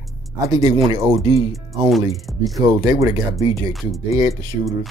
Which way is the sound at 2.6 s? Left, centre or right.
Centre.